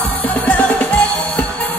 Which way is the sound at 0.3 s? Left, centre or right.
Left.